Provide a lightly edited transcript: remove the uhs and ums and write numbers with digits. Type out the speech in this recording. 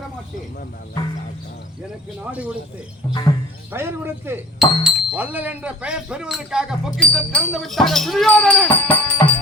மாட்டேன். எனக்கு நாடு கொடுத்து பெயர் கொடுத்து வள்ளல் என்ற பெயர் பெறுவதற்காக பொக்கிஷம் திறந்து விட்டாக துரியோதனன்.